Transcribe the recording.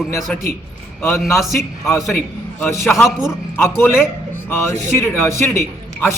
जोडण्यासाठी नाशिक, सॉरी, शहापूर, अकोले, शिर्डी.